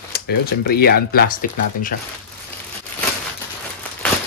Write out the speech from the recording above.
Ayun, syempre i-unplastic natin siya.